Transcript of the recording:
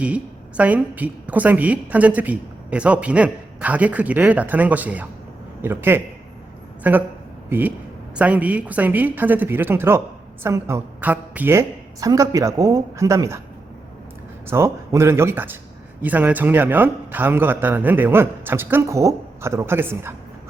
B, 사인 B, 코사인 B, 탄젠트 B에서 B는 각의 크기를 나타낸 것이에요. 이렇게 삼각 B, 사인 B, 코사인 B, 탄젠트 B를 통틀어 각 B의 삼각비라고 한답니다. 그래서 오늘은 여기까지. 이상을 정리하면 다음과 같다는 내용은 잠시 끊고 가도록 하겠습니다.